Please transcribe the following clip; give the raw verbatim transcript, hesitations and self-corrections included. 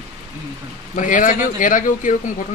মানে এর আগেও এর আগেও কি এরকম ঘটনা?